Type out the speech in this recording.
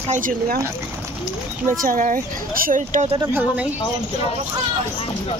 High Julia, বেচারার শরীরটা অতটা ভালো নেই।